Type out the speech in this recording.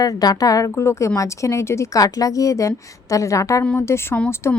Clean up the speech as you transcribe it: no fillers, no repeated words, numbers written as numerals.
ডাঁটাগুলোকে মাঝখানে যদি কাট লাগিয়ে দেন, তাহলে ডাঁটার মধ্যে সমস্ত।